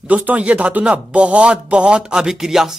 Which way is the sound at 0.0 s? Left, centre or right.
Right.